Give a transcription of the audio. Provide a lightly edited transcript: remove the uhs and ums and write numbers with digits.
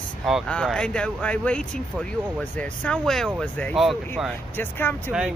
Okay. And I waiting for you over there, somewhere over there. Okay, fine. Just come to me.